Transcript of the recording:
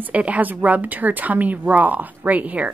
It has rubbed her tummy raw right here.